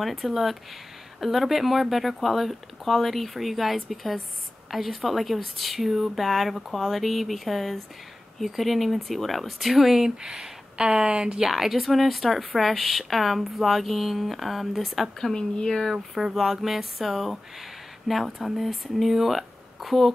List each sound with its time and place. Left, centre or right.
0.0 s speech: centre
10.0 s speech: centre
11.3 s speech: centre
15.3 s speech: centre
16.3 s speech: centre